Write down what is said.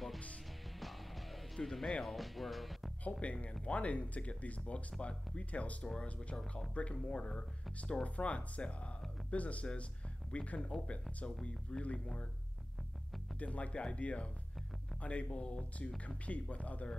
Books through the mail were hoping and wanting to get these books, but retail stores, which are called brick and mortar storefronts, businesses, we couldn't open. So we really didn't like the idea of unable to compete with other